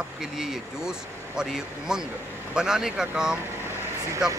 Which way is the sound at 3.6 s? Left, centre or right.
Right.